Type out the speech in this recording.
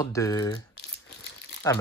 De... Ah.